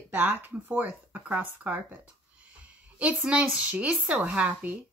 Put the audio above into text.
Back and forth across the carpet. It's nice she's so happy,